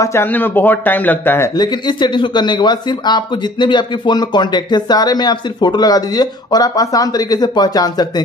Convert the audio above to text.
पहचानने में बहुत टाइम लगता है। लेकिन इस सेटिंग्स को करने के बाद सिर्फ आपको जितने भी आपके फोन में कॉन्टैक्ट है सारे में आप सिर्फ फोटो लगा दीजिए और आप आसान तरीके से पहचान सकते हैं।